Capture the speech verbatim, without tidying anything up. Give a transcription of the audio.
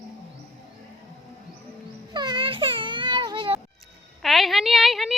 আয় হানি, আয় হানি।